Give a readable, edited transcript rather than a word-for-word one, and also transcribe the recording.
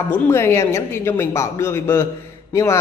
40 anh em nhắn tin cho mình bảo đưa về bờ, nhưng mà.